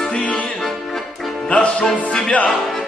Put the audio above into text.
Пустыне нашел себя.